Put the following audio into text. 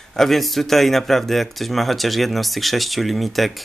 A więc tutaj naprawdę jak ktoś ma chociaż jedną z tych sześciu limitek,